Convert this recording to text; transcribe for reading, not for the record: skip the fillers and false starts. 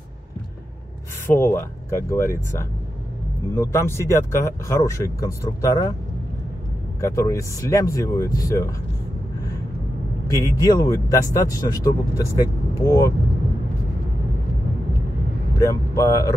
Фола, как говорится. Но там сидят хорошие конструктора, которые слямзивают все, переделывают достаточно, чтобы, так сказать, прям по